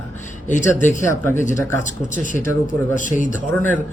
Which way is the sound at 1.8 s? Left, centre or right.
Left.